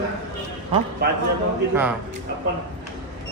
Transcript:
હા. 5000. હા. આપવાનું.